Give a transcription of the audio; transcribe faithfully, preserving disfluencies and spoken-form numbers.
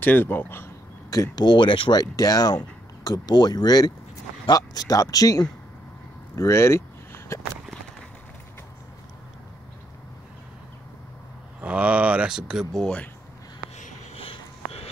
Tennis ball. Good boy. That's right. Down. Good boy. You ready? Up. Stop cheating. You ready? Ah, that's a good boy.